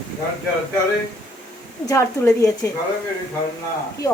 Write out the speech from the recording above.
ঝড় ঝড় ঝরে। ঝড় তুলে দিয়েছে। ঝড় মেরে ঝর্ণা। কি।